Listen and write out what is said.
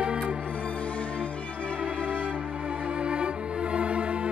(no speech)